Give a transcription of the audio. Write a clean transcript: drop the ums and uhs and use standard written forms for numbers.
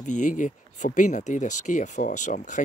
Vi ikke forbinder det, der sker for os omkring.